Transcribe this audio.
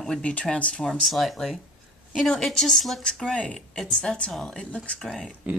Would be transformed slightly. You know, it just looks great. That's all. It looks great.